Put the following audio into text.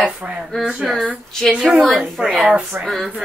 Friends, yes. Genuine Truly, friends. They are friends.